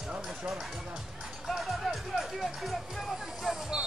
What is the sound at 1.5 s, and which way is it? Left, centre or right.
Music, centre.